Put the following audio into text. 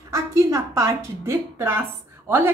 Aqui na parte de trás, olha.